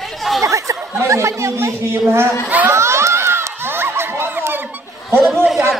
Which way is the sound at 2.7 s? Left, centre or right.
Right.